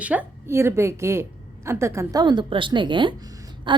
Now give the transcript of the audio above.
ಇರಬೇಕೇ ಅಂತಕ್ಕಂಥ ಒಂದು ಪ್ರಶ್ನೆಗೆ.